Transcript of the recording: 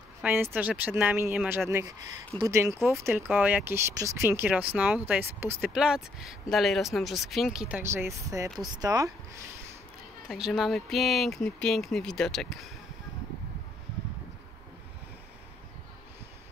Fajne jest to, że przed nami nie ma żadnych budynków, tylko jakieś brzoskwinki rosną. Tutaj jest pusty plac, dalej rosną brzoskwinki, także jest pusto. Także mamy piękny, piękny widoczek.